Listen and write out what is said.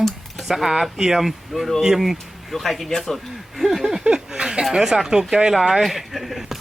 สะอาดเอี่ยม ดูดู อิ่ม ดูใครกินเยอะสุด เนื้อสักถูกใจหลาย